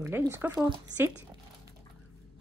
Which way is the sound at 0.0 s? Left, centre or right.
Centre.